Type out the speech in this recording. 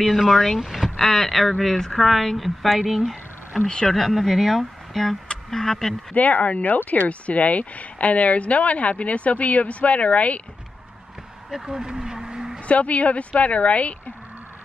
In the morning, and everybody was crying and fighting, and we showed it on the video. Yeah, that happened. There are no tears today, and there is no unhappiness. Sophie, you have a sweater, right? Sophie, you have a sweater, right?